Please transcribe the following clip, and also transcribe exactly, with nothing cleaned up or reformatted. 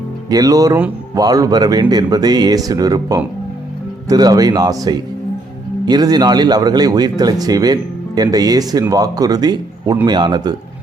எல்லோரும் வாழ்வு பெற வேண்டும் என்பதே இயேசுவின் விருப்பம், திரு அவையின் ஆசை. இறுதி நாளில் அவர்களை உயிர்த்தெழச் செய்வேன் என்ற இயேசுவின் வாக்குறுதி உண்மையானது.